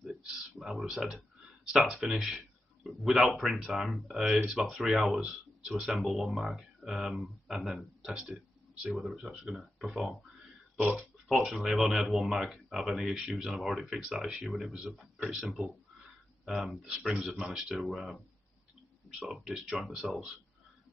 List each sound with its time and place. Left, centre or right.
0.0 s a sound: centre
1.6 s speech: centre
10.8 s speech: centre
11.2 s speech: centre
19.2 s speech: centre